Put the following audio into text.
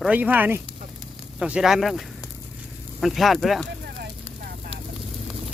125นี่ ต้องเสียดายมันพลาดไปแล้ว